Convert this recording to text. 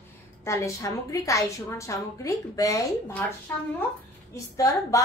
তাহলে সামগ্রিক আয় সমান সামগ্রিক ব্যয় ভারসাম্য স্তর বা।